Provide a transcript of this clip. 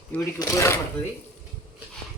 వీటికి ఉపయోగపడుతుంది.